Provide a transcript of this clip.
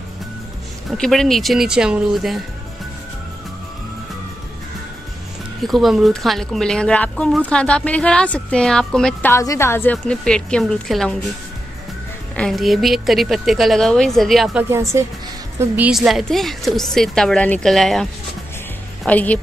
क्योंकि बड़े नीचे नीचे अमरूद हैं। ये खूब अमरूद खाने को मिलेंगे। अगर आपको अमरूद खाना तो आप मेरे घर आ सकते हैं, आपको मैं ताज़े ताज़े अपने पेड़ के अमरूद खिलाऊंगी। एंड ये भी एक करी पत्ते का लगा हुआ है, ज़रिए आपा के यहाँ से तो बीज लाए थे तो उससे इतना बड़ा निकल आया। और ये।